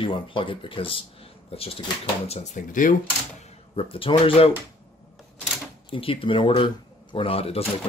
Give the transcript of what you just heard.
You unplug it because that's just a good common sense thing to do. Rip the toners out and keep them in order or not. It doesn't make